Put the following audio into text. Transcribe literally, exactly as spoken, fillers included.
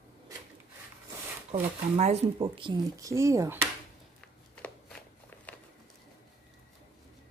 Vou colocar mais um pouquinho aqui, ó.